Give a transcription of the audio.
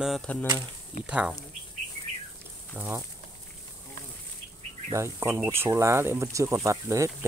Thân ý thảo. Đó. Đấy, còn một số lá thì em vẫn chưa còn vặt hết.